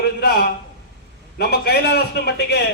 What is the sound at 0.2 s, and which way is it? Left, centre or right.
A man's voice, left.